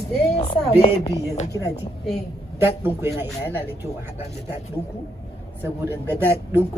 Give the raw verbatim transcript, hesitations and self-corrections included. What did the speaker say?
Eh, sa. Baby, yanzu kina ji? Eh. Dad ɗinku yana ina? Yana da kyau a haɗa da dad ɗinku saboda in ga dad ɗinku.